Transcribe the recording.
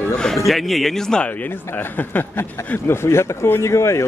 Я не знаю, я не знаю. Ну, я такого не говорил.